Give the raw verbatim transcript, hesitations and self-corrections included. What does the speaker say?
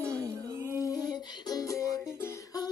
And baby,